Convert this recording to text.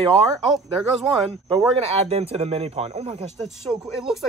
They are. Oh, there goes one. But we're gonna add them to the mini pond. Oh my gosh, that's so cool. It looks like